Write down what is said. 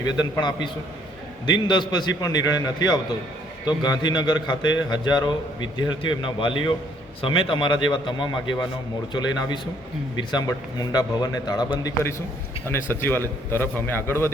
નિવેદન પણ આપીશું. દિન 10 પછી પણ નિર્ણય નથી આવતો તો ગાંધીનગર ખાતે હજારો વિદ્યાર્થીઓ, એમના વાલીઓ સમેત અમારા જેવા તમામ આગેવાનો મોરચો લઈને આવીશું. બિરસા મુંડા ભવનને તાળાબંધી કરીશું અને સચિવાલય તરફ અમે આગળ વધી.